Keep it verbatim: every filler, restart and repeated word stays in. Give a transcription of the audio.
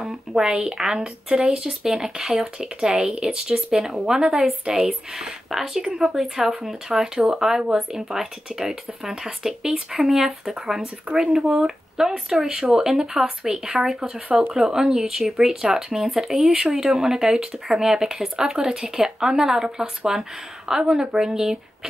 Way, and today's just been a chaotic day. It's just been one of those days, but as you can probably tell from the title, I was invited to go to the Fantastic Beasts premiere for The Crimes of Grindelwald. Long story short, in the past week, Harry Potter Folklore on YouTube reached out to me and said, are you sure you don't want to go to the premiere, because I've got a ticket, I'm allowed a plus one, I want to bring you,